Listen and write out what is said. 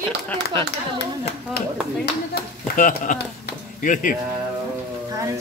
यो।